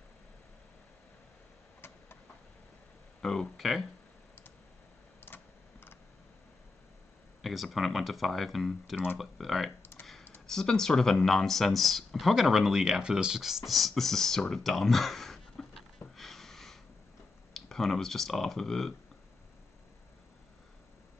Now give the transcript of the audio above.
Okay. I guess opponent went to 5 and didn't want to play. All right. This has been sort of a nonsense. I'm probably going to run the league after this just because this is sort of dumb. Opponent was just off of it.